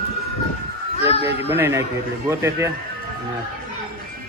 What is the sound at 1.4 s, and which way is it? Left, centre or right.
Speech, centre.